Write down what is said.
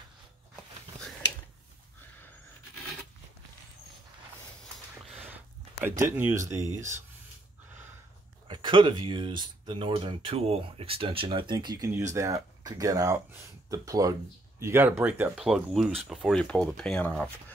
I didn't use these. I could have used the Northern Tool extension. I think you can use that to get out the plug. You got to break that plug loose before you pull the pan off.